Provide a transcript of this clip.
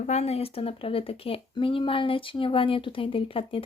Jest to naprawdę takie minimalne cieniowanie, tutaj delikatnie.